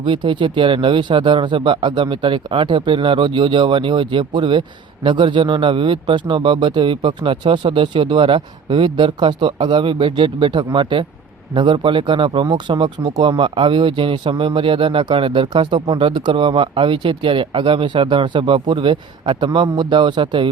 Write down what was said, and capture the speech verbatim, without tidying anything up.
ઊભી થઈ છે, ત્યારે નવી સાધારણ સભા આગામી તારીખ આઠ એપ્રિલના રોજ યોજાવાની હોય, જે પૂર્વે નગરજનોના વિવિધ પ્રશ્નો બાબતે વિપક્ષના છ સદસ્યો દ્વારા વિવિધ દરખાસ્તો આગામી બજેટ બેઠક માટે નગરપાલિકાના પ્રમુખ સમક્ષ મૂકવામાં આવી હોય, જેની સમયમર્યાદાના કારણે દરખાસ્તો પણ રદ કરવામાં આવી છે. ત્યારે આગામી સાધારણ સભા પૂર્વે આ તમામ મુદ્દાઓ સાથે.